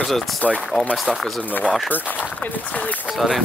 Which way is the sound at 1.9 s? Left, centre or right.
Left.